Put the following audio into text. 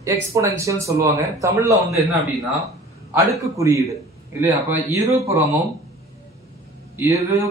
Exponential சொல்லுவாங்க. தமிழ்ல வந்து என்ன அப்படின்னா அடுக்கு குறியீடு இல்லையா? அப்ப இருபுறமும் இரு